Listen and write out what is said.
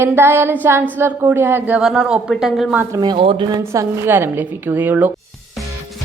എന്തായാലും ചാൻസലർ കൂടിയായ ഗവർണർ ഒപ്പിട്ടെങ്കിൽ മാത്രമേ ഓർഡിനൻസ് അംഗീകാരം ലഭിക്കുകയുള്ളൂ.